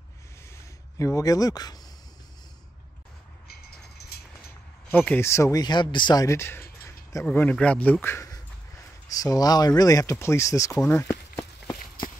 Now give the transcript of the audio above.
Maybe we'll get Luke. Okay, so we have decided that we're going to grab Luke. So now I really have to police this corner.